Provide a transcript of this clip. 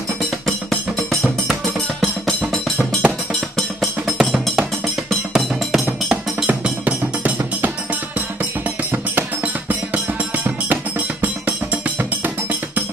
(no speech)